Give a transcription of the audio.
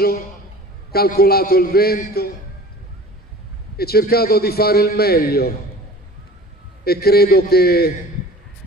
Calcolato il vento e cercato di fare il meglio, e credo che